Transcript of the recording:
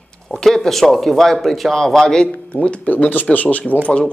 Ok, pessoal? Que vai pleitear uma vaga aí, muitas pessoas que vão fazer o